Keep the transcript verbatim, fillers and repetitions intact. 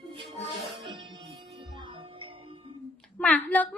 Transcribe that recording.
មកលើក។